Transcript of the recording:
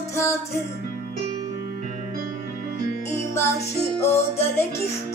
Taty i marzy o dalekich.